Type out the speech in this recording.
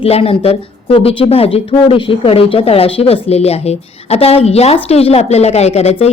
घेतल्यानंतर कोबीची भाजी थोडीशी कढईच्या तळाशी बसलेली आहे. आता या स्टेजला आपल्याला काय करायचं?